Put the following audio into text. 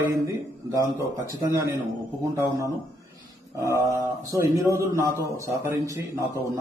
అయింది. దాంతో ఖచ్చితంగా నేను ఒప్పుకుంటా ఉన్నాను. సో ఇన్ని రోజులు నాతో సహకరించి నాతో ఉన్న.